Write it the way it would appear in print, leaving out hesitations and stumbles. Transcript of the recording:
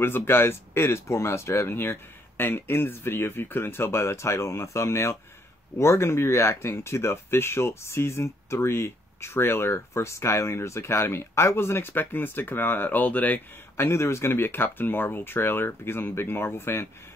What is up, guys? It is Poor Master Evan here, and in this video, if you couldn't tell by the title and the thumbnail, we're going to be reacting to the official Season 3 trailer for Skylanders Academy. I wasn't expecting this to come out at all today. I knew there was going to be a Captain Marvel trailer because I'm a big Marvel fan.